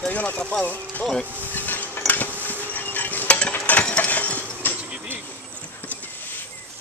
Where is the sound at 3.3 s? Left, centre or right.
Left.